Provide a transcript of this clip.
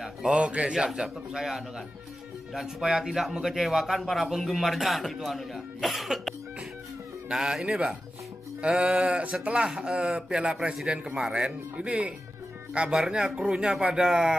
Oke, siap, siap. Tetap saya anu kan. Dan supaya tidak mengecewakan para penggemarnya gitu anunya. Nah, ini, Pak. Setelah Piala Presiden kemarin, ini kabarnya krunya pada